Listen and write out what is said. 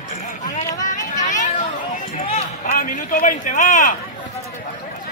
Va, minuto 20, va.